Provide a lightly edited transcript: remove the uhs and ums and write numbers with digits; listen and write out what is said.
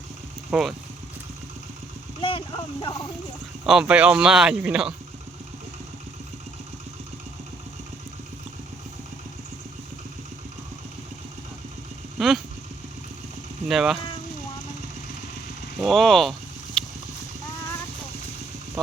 โอ้ แล่นอ้อมหนองอยู่ อ้อมไปอ้อมมาอยู่พี่น้อง ได้ปะ โอ้